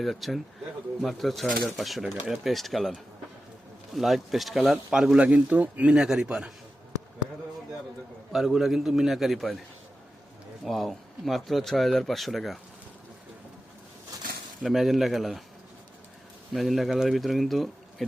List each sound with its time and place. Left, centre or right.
0.0 s speech: centre
4.9 s speech: centre
5.9 s speech: centre
8.3 s speech: centre
10.6 s speech: centre
14.6 s speech: centre
16.6 s speech: centre